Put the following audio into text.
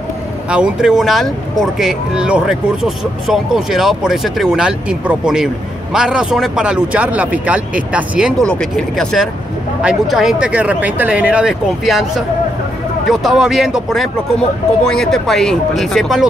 A un tribunal porque los recursos son considerados por ese tribunal improponibles. Más razones para luchar, la fiscal está haciendo lo que tiene que hacer. Hay mucha gente que de repente le genera desconfianza. Yo estaba viendo, por ejemplo, cómo en este país, y sépanlo.